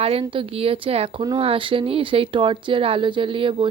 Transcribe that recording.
Current তো গিয়েছে, এখনও আসেনি, সেই টর্চের আলো জ্বালিয়ে।